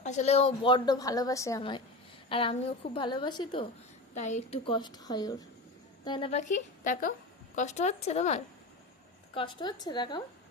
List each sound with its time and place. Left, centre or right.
0.0 s a woman's voice: left
4.1 s a woman's voice: left